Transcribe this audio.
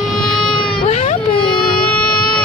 What happened?